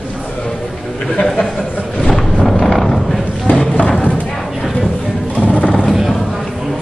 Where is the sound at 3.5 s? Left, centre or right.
Left.